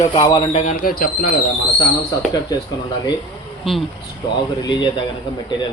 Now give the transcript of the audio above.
కావాలంటే కనుక చెప్తున్నా కదా, మన ఛానల్ సబ్స్క్రైబ్ చేసుకొని ఉండాలి. స్టాక్ రిలీజ్ అయితే కనుక మెటీరియల్.